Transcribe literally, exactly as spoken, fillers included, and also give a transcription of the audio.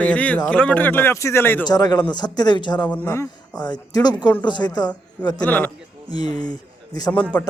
ಇಡೀ ಕಿಲೋಮೀಟರ್ ಗಟ್ಟಲೆ ವ್ಯಾಪ್ಸಿದೆಯಲ್ಲ ಇದು. ವಿಚಾರಗಳನ್ನು, ಸತ್ಯದ ವಿಚಾರವನ್ನು ತಿಳಿದುಕೊಂಡ್ರು ಸಹಿತ ಇವತ್ತಿನ ಈ ಇದಕ್ಕೆ ಸಂಬಂಧಪಟ್ಟ.